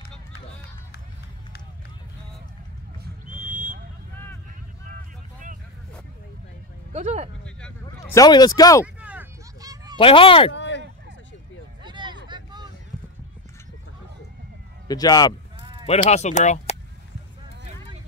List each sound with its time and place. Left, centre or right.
3.0 s a sound: right
6.9 s speech: right
7.8 s speech: centre
8.8 s a sound: centre
9.9 s speech: left
10.5 s a sound: left
11.8 s vehicle: centre
14.9 s speech: centre
15.8 s speech: left